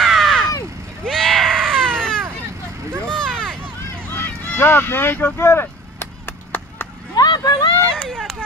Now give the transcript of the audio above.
Yeah! Come on! Good job, Nate. Go get it. Yeah, Berlin!